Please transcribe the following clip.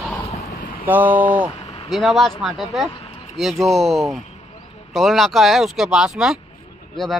तो दीनाबाज फांटे पे ये जो टोल नाका है उसके पास में ये।